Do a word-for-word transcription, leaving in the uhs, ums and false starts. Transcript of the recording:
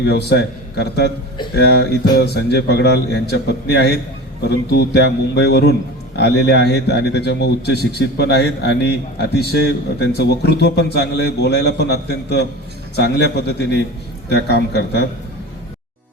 व्यवसाय करतात. त्या इथं संजय पगडाल यांच्या पत्नी आहेत, परंतु त्या मुंबईवरून आलेल्या आहेत आणि त्याच्यामुळे उच्च शिक्षित पण आहेत आणि अतिशय त्यांचं वक्तृत्व पण चांगलं आहे, बोलायला पण अत्यंत चांगल्या पद्धतीने त्या काम करतात.